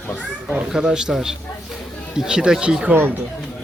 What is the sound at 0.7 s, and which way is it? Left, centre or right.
Speech, centre.